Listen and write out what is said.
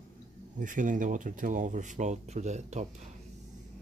We're filling the water till overflowed through the top.